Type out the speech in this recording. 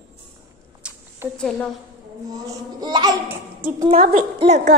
तो चलो, लाइट कितना भी लगा।